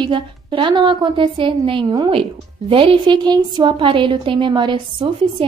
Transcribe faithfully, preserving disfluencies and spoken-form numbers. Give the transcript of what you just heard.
Para não acontecer nenhum erro. Verifiquem se o aparelho tem memória suficiente.